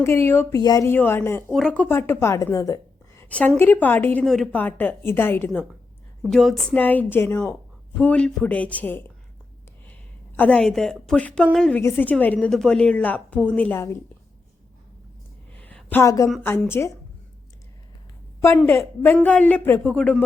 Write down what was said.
ശങ്കരിയോ പിയാരിയോ ആണ് ഉറക്കുപാട്ട് പാടുന്നത്. ശങ്കരി പാടിയിരുന്ന ഒരു പാട്ട് ഇതായിരുന്നു: ജ്യോത്സ്നായ് ജനോ ഫൂൽ ഫുഡേഛേ, അതായത് പുഷ്പങ്ങൾ വികസിച്ചു വരുന്നത് പോലെയുള്ള പൂനിലാവിൽ. ഭാഗം 5. പണ്ട് ബംഗാളിലെ പ്രഭുകുടുംബം.